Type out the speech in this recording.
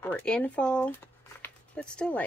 We're in fall, but still